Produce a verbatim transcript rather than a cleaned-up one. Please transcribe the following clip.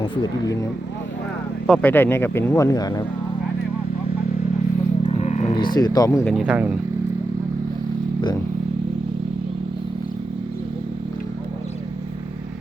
ฝืดดีๆนะครับ พอไปได้เนี่ยก็เป็นงัวเนื้อนะครับ มันสิซื้อต่อมือกันอยู่ทางนั้น เบิ่ง